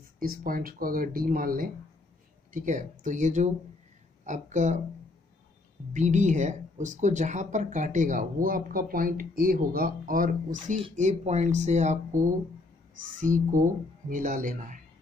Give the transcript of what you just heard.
इस पॉइंट को अगर D मान लें, ठीक है, तो ये जो आपका BD है उसको जहाँ पर काटेगा वो आपका पॉइंट A होगा और उसी A point से आपको C को मिला लेना है।